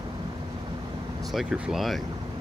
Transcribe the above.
It's like you're flying.